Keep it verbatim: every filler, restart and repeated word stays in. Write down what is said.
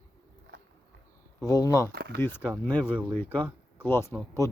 Волна диска невелика, класно.